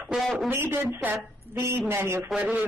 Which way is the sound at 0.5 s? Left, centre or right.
Right.